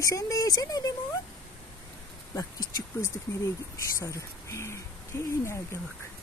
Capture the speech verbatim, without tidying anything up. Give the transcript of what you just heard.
Sen de yesene limon. Bak küçük bızdık nereye gitmiş sarı. Te nerede bak.